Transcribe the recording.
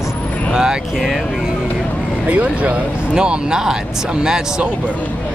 Why can't we be? Are you on drugs? No, I'm not. I'm mad sober.